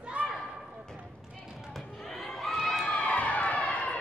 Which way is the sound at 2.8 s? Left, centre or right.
Left.